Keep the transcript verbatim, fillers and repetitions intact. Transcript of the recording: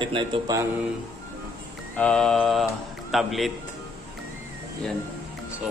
Na ito pang uh, tablet. Yan. So